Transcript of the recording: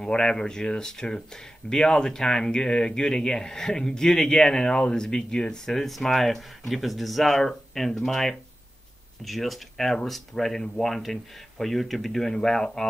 Whatever, just to be all the time good again, good again, and always be good. So it's my deepest desire and my just ever spreading wanting for you to be doing well.